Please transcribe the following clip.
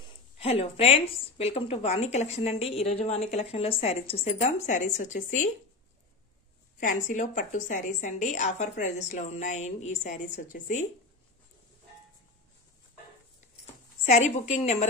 Hello friends, welcome to Vani collection అండి. ఈరోజు వాణి కలెక్షన్లో శారీస్ చూసేద్దాం. శారీస్ వచ్చేసి ఫ్యాన్సీలో పట్టు శారీస్ అండి. ఆఫర్ ప్రైజెస్లో ఉన్నాయి ఈ శారీస్ వచ్చేసి. Sari booking number.